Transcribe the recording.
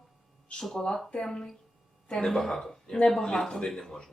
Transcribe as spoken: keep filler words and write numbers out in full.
Шоколад темний. Темний. Небагато. Ні? Небагато. Плівку в день не можна.